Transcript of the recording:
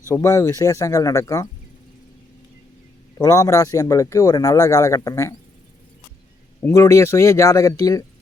சுப விசேஷங்கள் நடக்கும். துலாம் ராசி என்பதற்கு ஒரு நல்ல காலகட்டமே. உங்களுடைய சுய ஜாதகத்தில்